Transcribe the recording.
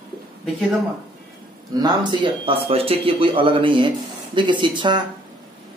देखिए एकदम नाम से ये स्पष्ट है कि ये कोई अलग नहीं है। देखिए शिक्षा।